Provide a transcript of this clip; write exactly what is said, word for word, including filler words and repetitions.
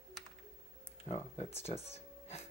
Oh, that's just...